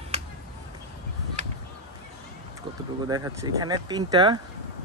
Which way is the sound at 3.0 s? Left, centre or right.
Centre.